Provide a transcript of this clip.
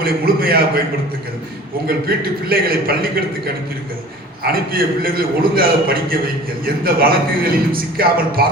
முழுமையாக பயன்படுத்துங்கள். உங்கள் வீட்டு பிள்ளைகளை பள்ளிக்கூடத்துக்கு அனுப்பிடுங்கள். அனுப்பிய பிள்ளைகளை ஒழுங்காக படிக்க வையுங்கள். எந்த வழக்குகளிலும் சிக்காமல்.